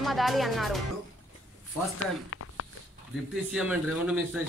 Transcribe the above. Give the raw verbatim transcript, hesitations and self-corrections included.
Mohammed Ali అన్నారు. First time Deputy C M and Revenue Minister.